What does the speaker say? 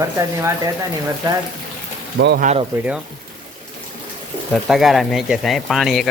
વરસાદની વાટે હતા ને, વરસાદ બહુ સારો પડ્યો. તો તગારા મેં કે સાહેબ પાણી એક.